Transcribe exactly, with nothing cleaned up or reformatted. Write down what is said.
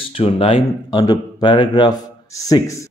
To nine under paragraph six.